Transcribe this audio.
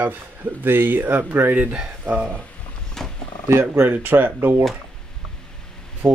The upgraded trap door.